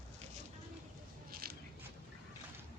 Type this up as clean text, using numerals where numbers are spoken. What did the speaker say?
Pupunta kami dito sa.